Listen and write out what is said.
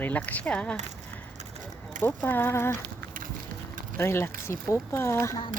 Relax siya. Pupa. Relax si Pupa.